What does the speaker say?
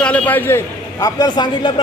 झाले पाहिजे. आपल्याला सांगितल्याप्रमाणे.